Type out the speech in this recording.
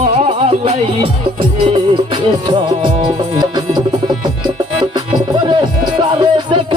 পালাইছে সবাই। ওরে তারে দেখে।